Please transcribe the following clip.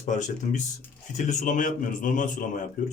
Sipariş ettim. Biz fitilli sulama yapmıyoruz. Normal sulama yapıyoruz.